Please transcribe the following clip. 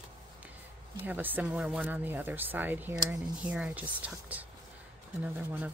We have a similar one on the other side here, and in here I just tucked another one of